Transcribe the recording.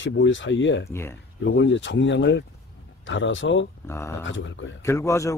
15일 사이에 예. 요걸 이제 정량을 달아서 가져갈 거예요. 결과적으로.